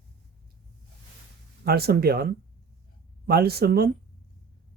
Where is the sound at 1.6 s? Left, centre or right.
Right.